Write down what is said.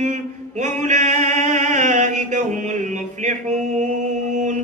وأولئك هم المفلحون.